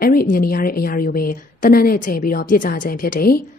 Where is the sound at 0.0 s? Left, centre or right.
Left.